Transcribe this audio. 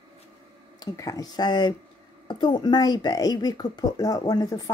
Okay, so I thought maybe we could put like one of the